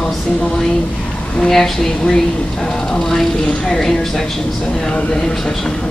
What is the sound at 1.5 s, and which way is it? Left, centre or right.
Speech, centre.